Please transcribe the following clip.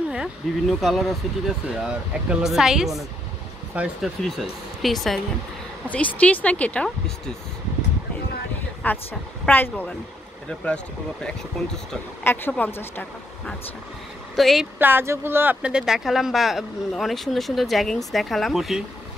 ভাইয়া? বিভিন্ন কালার আছে, ঠিক আছে। আর এক কালারের সাইজ? সাইজটা free size. Free size. আচ্ছা, স্টিচ নাকি এটা? স্টিচ। আচ্ছা, প্রাইস বলেন। এটা প্রাইসটা পড়বে আপনার 150 টাকা। 150 টাকা। আচ্ছা, তো এই প্লাজোগুলো আপনাদের দেখালাম বা অনেক সুন্দর সুন্দর জ্যাগিংস দেখালাম। কোটি।